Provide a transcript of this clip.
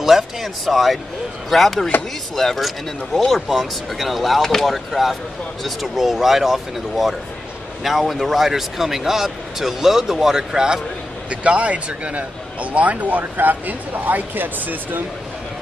Left-hand side, grab the release lever, and then the roller bunks are going to allow the watercraft just to roll right off into the water. Now when the rider's coming up to load the watercraft, the guides are going to align the watercraft into the iCatch system.